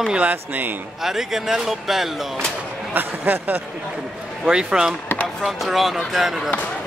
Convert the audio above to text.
Your last name? Ariganello Bello. Where are you from? I'm from Toronto, Canada.